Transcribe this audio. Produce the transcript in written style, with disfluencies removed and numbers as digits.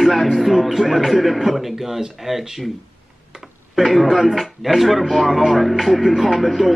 Lives through Twitter to the pointing the guns at you. Guns. That Twitter bar hard. Hoping karma don't.